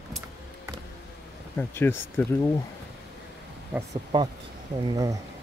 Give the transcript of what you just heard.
Acest râu a săpat în